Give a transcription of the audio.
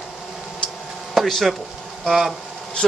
Pretty simple. So.